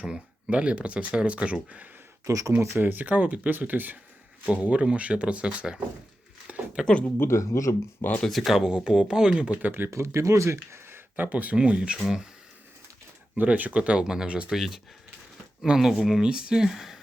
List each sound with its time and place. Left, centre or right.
0.0 s speech: right
2.2 s speech: right
2.7 s speech: right
4.4 s speech: right
6.5 s a sound: right
7.2 s speech: left
8.3 s speech: centre
8.6 s speech: centre
9.6 s speech: right
9.9 s speech: right
11.2 s speech: right
11.5 s speech: centre
13.3 s speech: right; by 14.8 s centre
15.8 s speech: centre